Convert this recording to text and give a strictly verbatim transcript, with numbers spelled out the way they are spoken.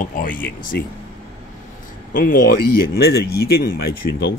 外形先。個外形呢，就已經唔係傳統。